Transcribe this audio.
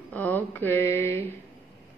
Okay.